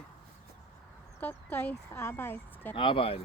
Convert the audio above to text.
Godt gør I arbejde, skat. Arbejde.